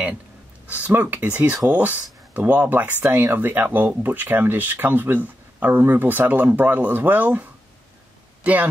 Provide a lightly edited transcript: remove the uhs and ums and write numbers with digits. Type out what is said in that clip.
Smoke is his horse. The wild black stallion of the outlaw Butch Cavendish comes with a removable saddle and bridle as well. Down